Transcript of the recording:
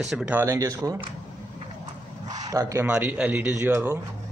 से बिठा लेंगे इसको ताकि हमारी LED जो है वो।